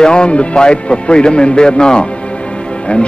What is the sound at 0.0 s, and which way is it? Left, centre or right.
Speech, left.